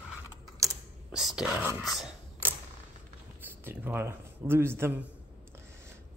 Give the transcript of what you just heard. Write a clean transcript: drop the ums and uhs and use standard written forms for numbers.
Stands. Didn't want to lose them.